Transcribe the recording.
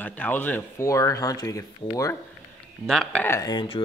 1,404. Not bad, Andrew.